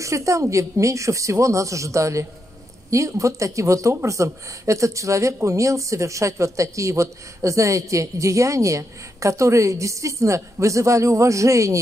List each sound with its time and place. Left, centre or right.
0.0 s speech: right